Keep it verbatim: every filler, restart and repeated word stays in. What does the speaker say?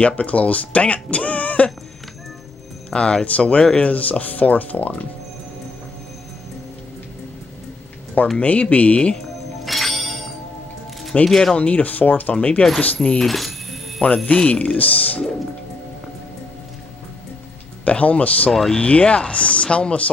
Yep, it closed. Dang it! Alright, so where is a fourth one? Or maybe... Maybe I don't need a fourth one. Maybe I just need one of these. The Helmasaur. Yes! Helmasaur.